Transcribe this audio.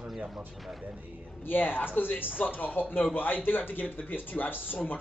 Really have much of an identity. Yeah, that's because it's such a hot no. But I do have to give it to the PS2. I have so much.